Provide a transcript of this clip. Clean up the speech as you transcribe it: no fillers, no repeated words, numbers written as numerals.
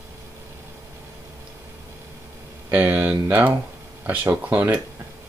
And now I shall clone it.